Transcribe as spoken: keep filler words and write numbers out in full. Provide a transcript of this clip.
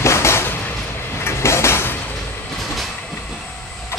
(no speech)